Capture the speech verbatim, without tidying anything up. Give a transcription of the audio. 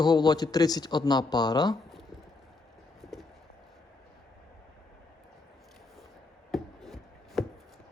В лоті тридцять одна пара.